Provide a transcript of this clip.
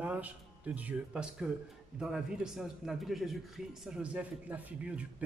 De Dieu, parce que dans la vie de Jésus-Christ, Saint Joseph est la figure du Père.